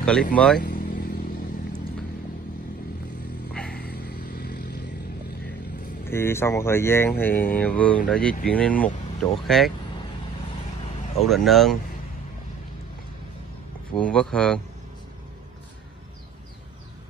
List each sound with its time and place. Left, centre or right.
0.3 s speech: centre
0.6 s vehicle: left
3.7 s vehicle: left
6.0 s speech: centre
11.2 s speech: centre
13.9 s speech: centre